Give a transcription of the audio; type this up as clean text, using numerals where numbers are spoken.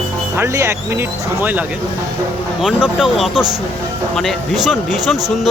Hardly 1 minute সময় লাগে। মণ্ডপটাও অত মানে ভীষণ ভীষণ সুন্দর।